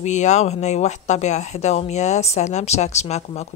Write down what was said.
وهنايا واحد الطبيعة حداهم، يا سلام. شاركت معكم.